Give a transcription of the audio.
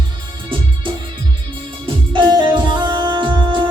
એ.